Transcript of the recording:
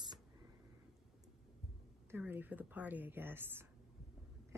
They're ready for the party, I guess.